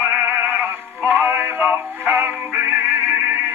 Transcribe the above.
My love can be.